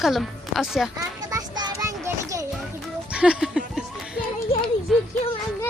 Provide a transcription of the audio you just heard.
Bakalım Asya. Arkadaşlar, ben geri geriye gidiyorum. Geri geri gidiyorum anne.